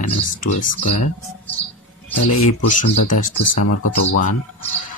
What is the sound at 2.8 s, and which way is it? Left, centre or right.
Speech, left.